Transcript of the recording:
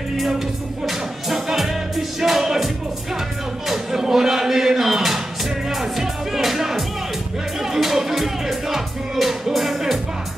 Eu busco força, jacaré, bichão, mas se moscar na mão é moralina. Sem assinar contrato, é que outro espetáculo, o rap é fácil.